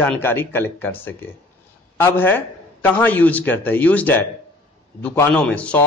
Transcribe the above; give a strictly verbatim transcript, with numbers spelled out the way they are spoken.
जानकारी कलेक्ट कर सके। अब है कहाँ यूज करते हैं, यूज्ड एट दुकानों में, शॉप।